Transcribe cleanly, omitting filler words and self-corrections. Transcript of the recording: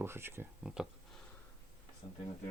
Трошечки, ну так, сантиметрів.